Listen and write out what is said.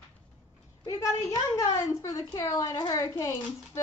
We've got a Young Guns for the Carolina Hurricanes,